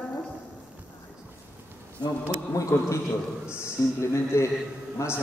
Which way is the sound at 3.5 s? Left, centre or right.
Left.